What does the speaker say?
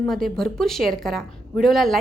मध्ये भरपूर शेअर करा, व्हिडिओला लाईक.